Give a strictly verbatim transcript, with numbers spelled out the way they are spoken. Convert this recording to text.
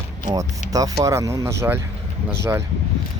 От, та фара, ну, на жаль, на жаль,